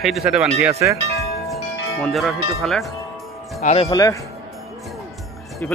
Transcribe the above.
সেইটো চাইডে বান্ধি আছে মন্দিৰৰ সেইটো ফালে, আৰু এইফালে।